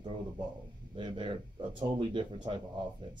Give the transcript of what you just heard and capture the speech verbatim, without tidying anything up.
Throw the ball. They're, they're a totally different type of offense.